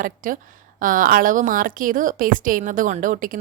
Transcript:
Correct അളവ് mark ചെയ്ത് paste ചെയ്യുന്നത് കൊണ്ട്, ഒട്ടിക്കുന്നത്.